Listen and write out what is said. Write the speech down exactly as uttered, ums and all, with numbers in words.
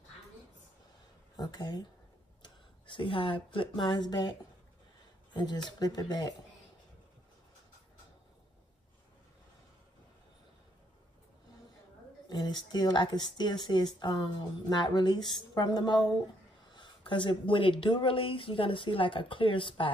Okay. See how I flip mine back? And just flip it back. And it's still, I can still see it's um, not released from the mold. Because when it do release, you're gonna see like a clear spot.